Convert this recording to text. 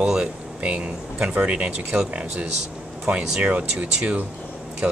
Bullet being converted into kilograms is 0.022.